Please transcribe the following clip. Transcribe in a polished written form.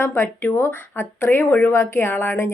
പറ്റുമോ അത്രയും ഒഴിവാക്കിയ ആളാണ്.